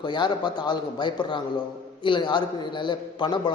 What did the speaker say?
யாரை பார்த்து ஆளுங்க பயப்படுறாங்களோ, இல்லை யாருக்கு நல்ல பணபலம்.